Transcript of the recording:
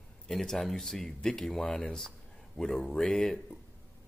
Anytime you see Vickie Winans with a red